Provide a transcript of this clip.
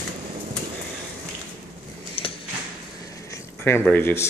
Cranberry juice.